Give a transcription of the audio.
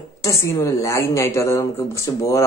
ഒറ്റ സീൻ ഒരു ലാഗിങ് ആയിട്ട് അത് നമുക്ക് കുറച്ച് ബോർ.